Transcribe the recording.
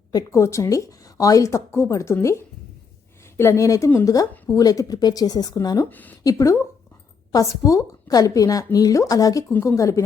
పెట్టుకోవచ్చండి. ఆయిల్ తక్కువ పడుతుంది. ఇలా నేనైతే ముందుగా పువ్వులైతే ప్రిపేర్ చేసేసుకున్నాను. ఇప్పుడు పసుపు కలిపిన నీళ్లు అలాగే కుంకుమ కలిపిన